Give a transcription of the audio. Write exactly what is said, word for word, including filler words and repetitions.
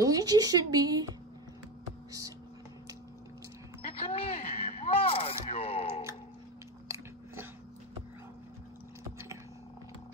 Luigi should be. It's me, Mario.